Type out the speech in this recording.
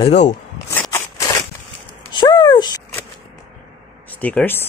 Let's go! Shush! Stickers.